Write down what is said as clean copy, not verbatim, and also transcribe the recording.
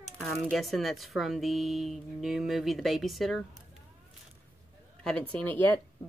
I'm guessing that's from the new movie, The Babysitter. Haven't seen it yet,